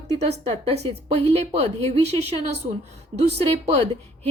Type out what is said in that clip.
असतात. तसेच पहिले पद हे विशेषण असून दुसरे पद हे